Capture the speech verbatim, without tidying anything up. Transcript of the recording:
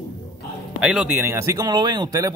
Ahí lo tienen, así como lo ven, usted le